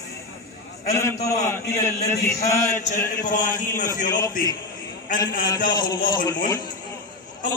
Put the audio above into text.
ألم ترى إلى الذي حاج إبراهيم في ربه أن آتاه الله الملك.